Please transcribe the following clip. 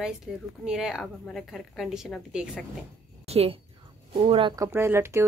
इसलिए रुक नहीं रहे। अब हमारे घर का कंडीशन अभी देख सकते हैं, देखिए पूरा कपड़े लटके।